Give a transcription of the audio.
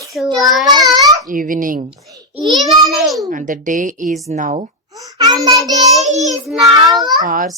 Toward evening. Evening. And the day is now And the day is now far.